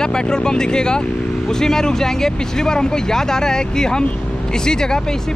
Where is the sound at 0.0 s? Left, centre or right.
Centre.